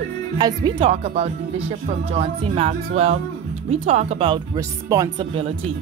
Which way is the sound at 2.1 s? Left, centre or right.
Right.